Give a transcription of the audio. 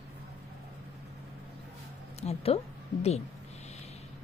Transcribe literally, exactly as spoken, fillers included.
এত দিন।